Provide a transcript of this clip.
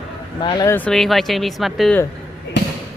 បាទលើស្វីវាយចេញពីស្មាត់ទឿ។